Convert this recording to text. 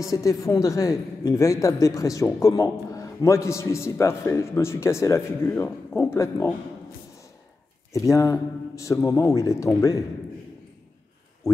Il s'est effondré, une véritable dépression. Comment? Moi qui suis si parfait, je me suis cassé la figure complètement. Eh bien, ce moment où il est tombé, où